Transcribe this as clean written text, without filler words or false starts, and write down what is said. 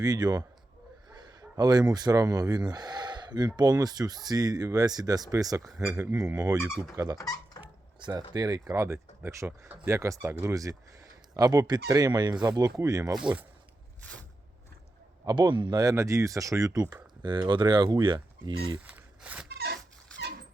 Відео. Але йому все одно, він повністю весь іде список, ну, мого YouTube каналу. Все, тирить, крадить. Так що якось так, друзі. Або підтримаємо, заблокуємо, або я надіюся, що YouTube одреагує і.